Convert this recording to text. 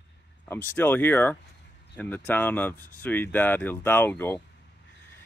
I'm still here in the town of Ciudad Hidalgo.